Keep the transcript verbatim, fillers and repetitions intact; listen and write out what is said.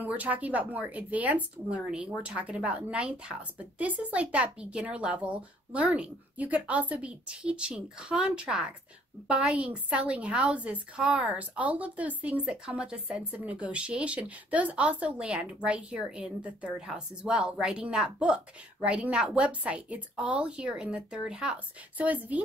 We're talking about more advanced learning, we're talking about ninth house, but this is like that beginner level learning. You could also be teaching contracts, buying, selling houses, cars, all of those things that come with a sense of negotiation. Those also land right here in the third house as well. Writing that book, writing that website, it's all here in the third house. So as Venus